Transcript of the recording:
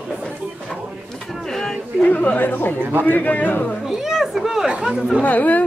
上の方も上がやばい。いや、すごい。まあ上。